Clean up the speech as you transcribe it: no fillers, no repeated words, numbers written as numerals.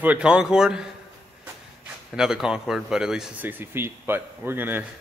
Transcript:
Foot Concorde, another Concorde, but at least it's 60 feet. But we're gonna